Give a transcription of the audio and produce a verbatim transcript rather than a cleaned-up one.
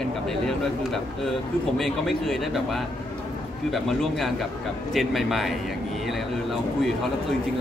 กับในเรื่องด้วยคือแบบเออคือผมเองก็ไม่เคยได้แบบว่า คือแบบมาร่วมงานกับกับเจนใหม่ ๆ อย่างนี้อะไรเออเราคุยกับเขาแล้วเออจริงๆ